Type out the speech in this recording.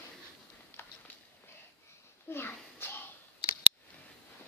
Now.